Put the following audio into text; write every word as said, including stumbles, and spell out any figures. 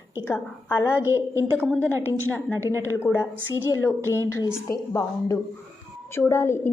ఇక అలాగే ఇంతకుముందు నటించిన నటీనటులు కూడా సీరియల్లో రీఎంట్రీ ఇస్తే బాగుండు. చూడాలి.